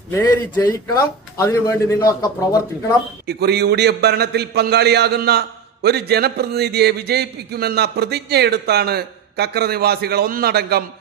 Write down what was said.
Mary ജയിക്കണം, അതിനുവേണ്ടി നിങ്ങളൊക്കെ പ്രവർത്തിക്കണം. ഇക്കുറി UDF ഭരണത്തിൽ പങ്കാളിയാകുന്ന ഒരു ജനപ്രതിനിധിയെ വിജയിപ്പിക്കുമെന്ന പ്രതിജ്ഞയെടുത്താണ് കക്കറ നിവാസികൾ ഒന്നടങ്കം.